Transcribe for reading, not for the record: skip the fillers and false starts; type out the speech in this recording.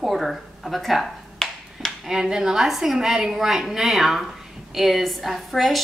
Quarter of a cup. And then the last thing I'm adding right now is a fresh